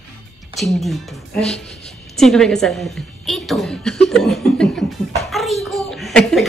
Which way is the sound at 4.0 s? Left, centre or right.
Centre.